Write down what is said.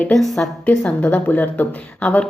സത്യസന്ധത പുലർത്തും. അവർ.